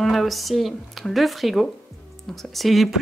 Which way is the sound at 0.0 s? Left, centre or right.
Centre.